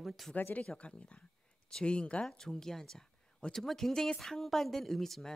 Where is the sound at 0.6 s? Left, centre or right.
Left.